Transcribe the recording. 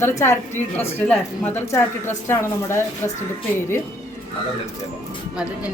Mother charity trust അല്ലേ? Mother charity trust ആണ് നമ്മുടെ ട്രസ്റ്റിന്റെ പേര്.